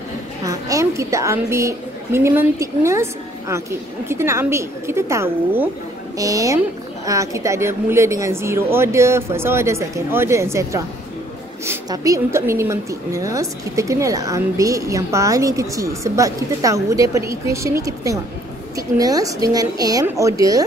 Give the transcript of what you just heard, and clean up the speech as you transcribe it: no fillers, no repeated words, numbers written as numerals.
Ha, M kita ambil minimum thickness. Ha, kita nak ambil, kita tahu M, kita ada mula dengan zero order, first order, second order, etc. Tapi untuk minimum thickness, kita kenalah ambil yang paling kecil. Sebab kita tahu daripada equation ni, kita tengok thickness dengan M order.